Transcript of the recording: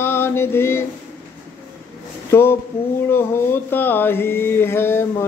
निधि तो पूर्ण होता ही है।